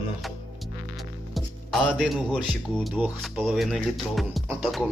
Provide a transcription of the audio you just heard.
А один у горщику 2,5 літровому. Отакому.